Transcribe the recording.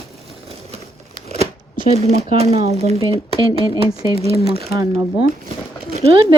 Şöyle bir makarna aldım. Benim en en en sevdiğim makarna bu. Dur.